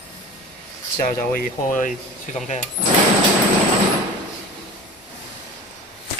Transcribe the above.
之後就可以開輸送機。